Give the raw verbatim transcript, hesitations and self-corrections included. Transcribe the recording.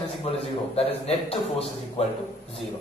Is equal to zero. That is, net force is equal to zero.